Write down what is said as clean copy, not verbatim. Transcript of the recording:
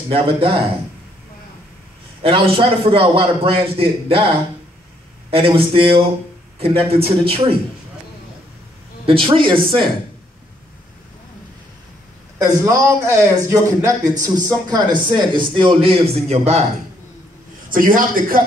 Never died. And I was trying to figure out why the branch didn't die, and it was still connected to the tree. The tree is sin. As long as you're connected to some kind of sin, it still lives in your body. So you have to cut